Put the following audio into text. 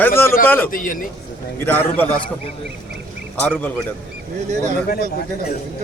500 రూపాయలు. ఇది 6 రూపాయలు రాసుకో. 6 రూపాయలు కొట్టారు.